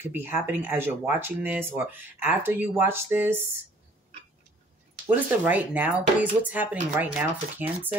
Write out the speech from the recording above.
Could be happening as you're watching this or after you watch this. What is the right now, please? What's happening right now for Cancer?